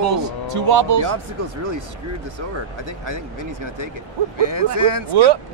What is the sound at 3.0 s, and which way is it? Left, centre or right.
Speech, right.